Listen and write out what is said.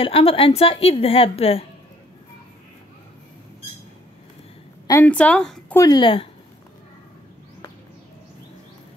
الأمر أنت اذهب، أنت كل.